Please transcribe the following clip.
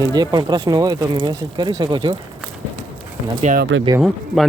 જે પણ પ્રશ્ન હોય તો તમે મેસેજ કરી શકો છો. અને અત્યારે આપણે ભેહું.